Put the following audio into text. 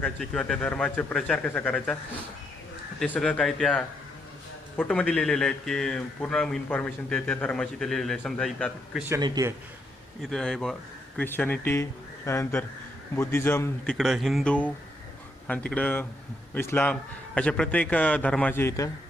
करायचे किंवा त्या धर्माचे प्रचार कसा करायचा, ते सगळं काही त्या फोटोमध्ये लिहिलेलं आहे की पूर्ण इन्फॉर्मेशन ते त्या धर्माची ते लिहिलेलं आहे. समजा इथं आता ख्रिश्चनिटी आहे, इथं आहे बघा ख्रिश्चनिटी, त्यानंतर बुद्धिझम, तिकडं हिंदू आणि तिकडं इस्लाम, अशा प्रत्येक धर्माचे इथं.